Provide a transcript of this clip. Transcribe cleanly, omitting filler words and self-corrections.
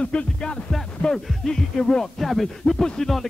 Cause you got a sat skirt. You eating raw cabbage. You pushing on the